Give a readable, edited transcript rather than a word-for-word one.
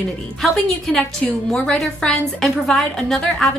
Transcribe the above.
Helping you connect to more writer friends and provide another avenue.